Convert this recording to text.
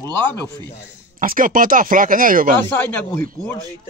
Lá, meu filho. As campanhas tá fracas, né, Giovanni? Tá saindo algum recurso?